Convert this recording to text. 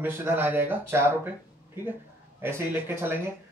मिश्र धन आ जाएगा 4 रुपए, ठीक है। ऐसे ही लिख के चलेंगे।